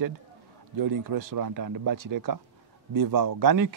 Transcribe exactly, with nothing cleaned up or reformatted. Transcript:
Jolink Restaurant and Bar Kireka, Biva Organic.